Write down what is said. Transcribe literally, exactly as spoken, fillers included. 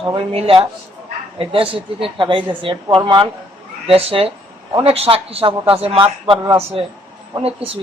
সবাই মিলা এই দেশে থেকে খেদাইতেছে। এর প্রমাণ দেশে অনেক সাক্ষী সাবত আছে, মাতবার আছে, অনেক কিছু।